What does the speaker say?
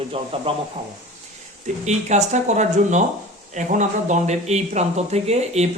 জড়তা ভ্রামক পাবো। তো এই কাজটা করার জন্য এখন আমরা দণ্ডের এই প্রান্ত থেকে এই